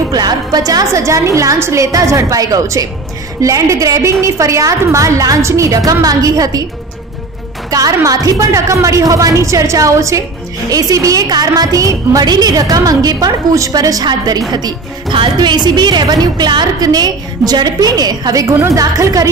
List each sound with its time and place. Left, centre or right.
0.1 s a woman's voice: right
7.7 s a woman's voice: right
12.3 s a woman's voice: right